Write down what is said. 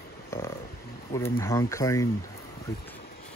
ուրեմն հանքային այդ։